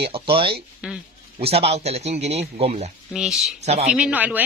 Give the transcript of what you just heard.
قطاعي و37 جنيه جملة. ماشي. في منه ألوان.